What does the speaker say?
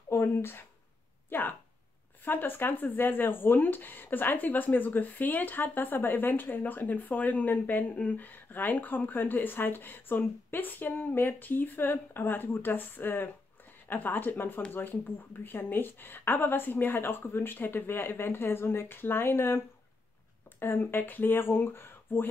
Und ja, fand das Ganze sehr, sehr rund. Das Einzige, was mir so gefehlt hat, was aber eventuell noch in den folgenden Bänden reinkommen könnte, ist halt so ein bisschen mehr Tiefe. Aber gut, das erwartet man von solchen Büchern nicht. Aber was ich mir halt auch gewünscht hätte, wäre eventuell so eine kleine Erklärung, woher